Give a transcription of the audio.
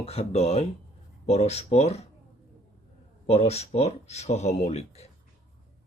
সংখ্যাদ্বয় পরস্পর পরস্পর সহমৌলিক।